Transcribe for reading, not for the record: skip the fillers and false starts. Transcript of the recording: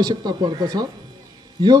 आवश्यकता पर्दछ। यो।